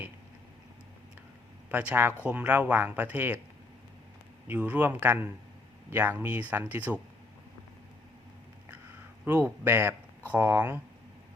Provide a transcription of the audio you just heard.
ประชาคมระหว่างประเทศ อยู่ร่วมกันอย่างมีสันติสุข รูปแบบของ